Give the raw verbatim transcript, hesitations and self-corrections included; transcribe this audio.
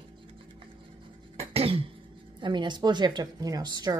I mean, I suppose you have to, you know, stir.